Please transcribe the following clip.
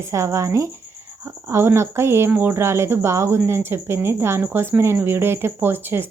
చేసావా అని. అవునక్క, ఏం ఊడి రాలేదు, బాగుంది అని చెప్పింది. దానికోసమే నేను వీడియో అయితే పోస్ట్ చేస్తున్నాను.